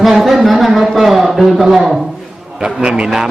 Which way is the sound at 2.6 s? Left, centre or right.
Right.